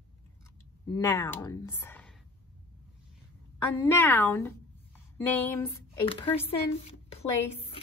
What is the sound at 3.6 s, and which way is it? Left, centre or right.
A woman's voice, centre.